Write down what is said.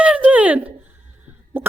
Verdin. Bu.